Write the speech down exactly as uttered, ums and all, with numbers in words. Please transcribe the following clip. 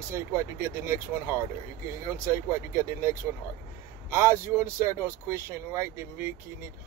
Answer it right, you get the next one harder. You can answer it right, you get the next one harder. As you answer those questions right, they're making it.